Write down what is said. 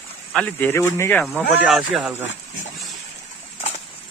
अलि धेरै उड्ने क्या, म पछि आओस् क्या हल्का।